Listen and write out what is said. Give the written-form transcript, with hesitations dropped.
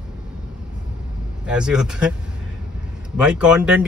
ऐसे होता है भाई कंटेंट।